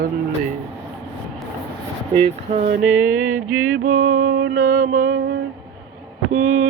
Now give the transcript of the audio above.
এখানে জীবন আমার।